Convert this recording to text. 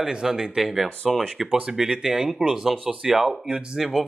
Realizando intervenções que possibilitem a inclusão social e o desenvolvimento.